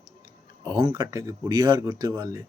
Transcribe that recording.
অহংকারটাকে পরিহার করতে পারলে।